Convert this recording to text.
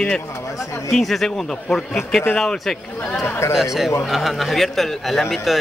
Tienes 15 segundos. ¿Por qué te ha dado el SEC? Nos ha abierto al ámbito.